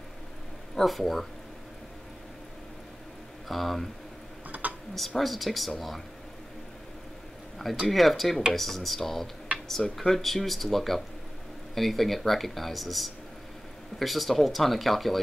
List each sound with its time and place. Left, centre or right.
0.7 s speech: centre
3.4 s speech: centre
4.5 s dishes: right
4.9 s speech: centre
7.5 s speech: centre